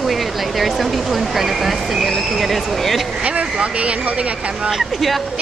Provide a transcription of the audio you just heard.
Weird, like there are some people in front of us and they're looking at us weird. And we're vlogging and holding a camera. Yeah.